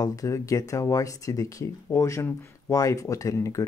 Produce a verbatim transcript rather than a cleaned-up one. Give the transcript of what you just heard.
Aldığı G T A Vice City'deki Ocean View Oteli'ni görüyoruz.